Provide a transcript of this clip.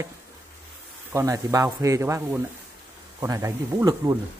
Con này thì bao phê cho bác luôn đấy. Con này đánh thì vũ lực luôn rồi.